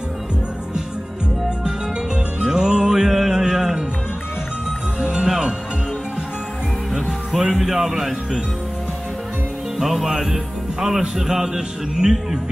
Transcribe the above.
Oh, ja. Nou, een formidabel eindspunt. Oh, maar alles gaat dus nu.